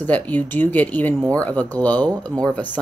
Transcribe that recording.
So that you do get even more of a glow, more of a